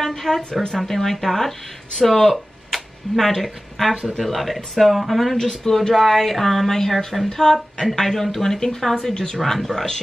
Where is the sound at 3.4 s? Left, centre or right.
Centre.